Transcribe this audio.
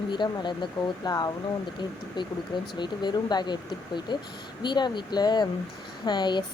வீரா மேலே இருந்த கோவத்தில் அவனும் வந்துட்டு எடுத்துகிட்டு போய் கொடுக்குறேன்னு சொல்லிட்டு வெறும் பேக் எடுத்துகிட்டு போயிட்டு வீரா வீட்டில் எஸ்.